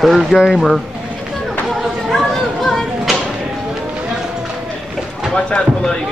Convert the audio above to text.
There's Gamer. Watch out below you.